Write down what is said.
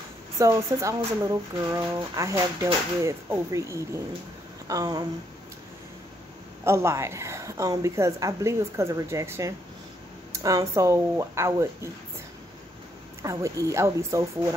So since I was a little girl, I have dealt with overeating a lot, because I believe it's because of rejection. So I would eat. I would eat. I would be so full.